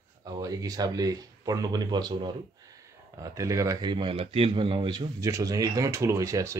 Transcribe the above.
अब एक हिसाबले पढ्नु पनि पर्छ उनीहरू। त्यसले गर्दाखेरि म यसलाई तेल पनि लाउँदैछु। जेठो चाहिँ एकदमै ठुलो भइसकेको छ।